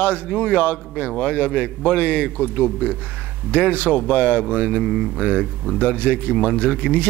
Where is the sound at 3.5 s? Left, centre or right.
Left.